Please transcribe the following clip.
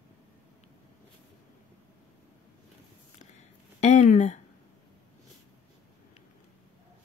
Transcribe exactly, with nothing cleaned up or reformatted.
N.